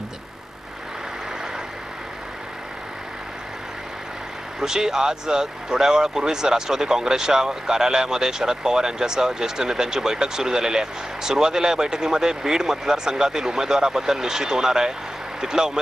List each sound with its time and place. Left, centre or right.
4.6 s speech: centre